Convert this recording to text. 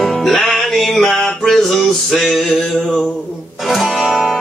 Lying in my prison cell.